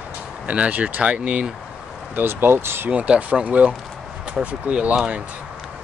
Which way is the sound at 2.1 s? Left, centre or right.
Right.